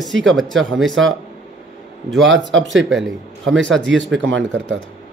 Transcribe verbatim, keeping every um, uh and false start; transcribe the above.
का बच्चा हमेशा, जो आज अब से पहले हमेशा जीएस पे कमांड करता था।